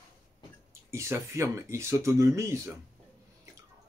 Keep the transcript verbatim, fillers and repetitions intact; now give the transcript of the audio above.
Il s'affirme, il s'autonomise.